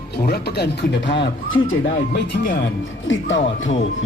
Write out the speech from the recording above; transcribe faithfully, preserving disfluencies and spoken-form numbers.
รับประกันคุณภาพเชื่อใจได้ไม่ทิ้งงาน ติดต่อโทร